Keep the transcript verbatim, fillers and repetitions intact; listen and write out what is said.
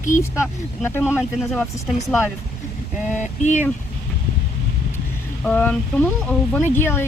Київська, на той момент він називався Станіславів. Е, І е, тому вони діяли.